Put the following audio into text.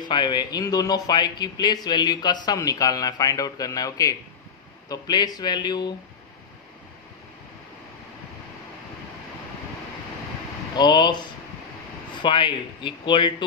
5 है, इन दोनों 5 की प्लेस वैल्यू का सम निकालना है, फाइंड आउट करना है। ओके, तो place value of 5 equal to.